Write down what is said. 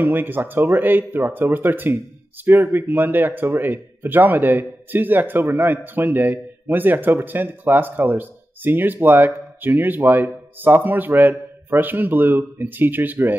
Week is October 8th through October 13th. Spirit Week Monday, October 8th. Pajama Day, Tuesday, October 9th, Twin Day. Wednesday, October 10th, Class Colors. Seniors black, juniors white, sophomores red, freshmen blue, and teachers gray.